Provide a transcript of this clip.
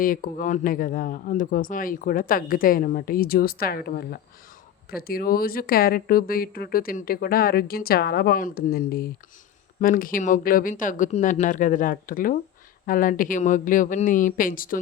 ఎక్కువగా ఉంటున్నాయి కదా, అందుకోసం అవి కూడా తగ్గుతాయి అన్నమాట ఈ జ్యూస్ తాగడం వల్ల. ప్రతిరోజు క్యారెట్, బీట్రూట్ తింటే కూడా ఆరోగ్యం చాలా బాగుంటుందండి. మనకి హిమోగ్లోబిన్ తగ్గుతుంది అంటున్నారు కదా డాక్టర్లు, అలాంటి హిమోగ్లోబిన్ని పెంచుతుంది.